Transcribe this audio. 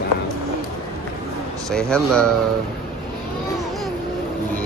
Say hello.